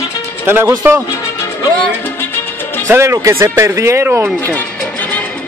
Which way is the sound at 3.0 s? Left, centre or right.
Right.